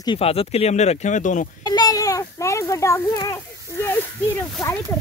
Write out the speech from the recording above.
इसकी हिफाजत के लिए हमने रखे हुए दोनों। मेरे को डॉगी है, ये इसकी रखवाली।